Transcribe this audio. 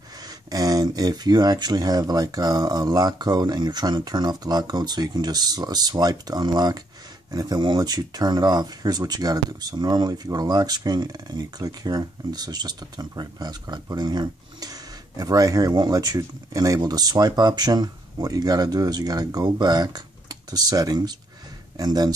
And if you actually have like a lock code and you're trying to turn off the lock code so you can just swipe to unlock, and if it won't let you turn it off, here's what you got to do. So normally if you go to lock screen and you click here, and this is just a temporary passcode I put in here. If right here it won't let you enable the swipe option, what you got to do is you got to go back to settings and then